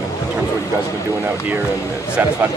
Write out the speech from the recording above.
In terms of what you guys have been doing out here and satisfied with